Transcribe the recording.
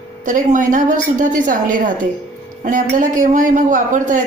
तर एक महिनाभर सुद्धा ती चांगली राहते आणि आपल्याला केव्हाही मग वापरता येते.